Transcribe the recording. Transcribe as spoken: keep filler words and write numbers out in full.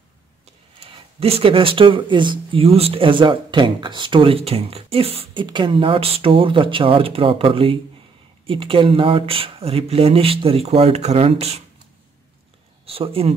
This capacitor is used as a tank, storage tank. If it cannot store the charge properly, it cannot replenish the required current. So in